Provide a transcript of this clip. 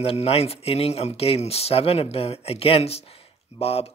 In the ninth inning of Game 7 against Bob